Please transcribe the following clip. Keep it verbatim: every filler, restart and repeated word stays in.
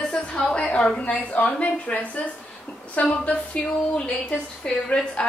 This is how I organize all my dresses. Some of the few latest favorites are.